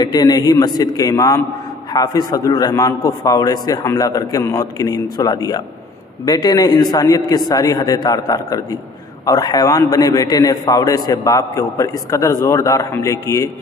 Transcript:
बेटे ने ही मस्जिद के इमाम हाफिज़ फ़ज़लुर रहमान को फावड़े से हमला करके मौत की नींद सुला दिया। बेटे ने इंसानियत की सारी हदें तार तार कर दी और हैवान बने बेटे ने फावड़े से बाप के ऊपर इस कदर ज़ोरदार हमले किए।